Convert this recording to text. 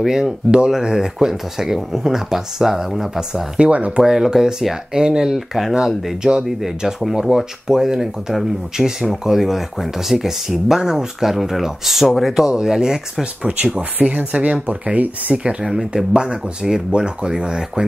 Bien, dólares de descuento, o sea que una pasada, una pasada. Y bueno, pues lo que decía, en el canal de Jody de Just One More Watch pueden encontrar muchísimos códigos de descuento, así que si van a buscar un reloj, sobre todo de AliExpress, pues chicos, fíjense bien, porque ahí sí que realmente van a conseguir buenos códigos de descuento.